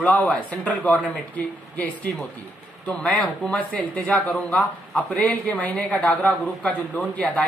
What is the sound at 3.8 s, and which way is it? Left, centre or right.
Speech, centre.